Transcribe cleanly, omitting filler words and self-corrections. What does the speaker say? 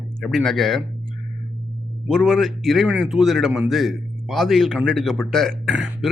எப்படின்னாக்க, ஒருவர் இறைவனின் தூதரிடம் வந்து பாதையில் கண்டெடுக்கப்பட்ட பிற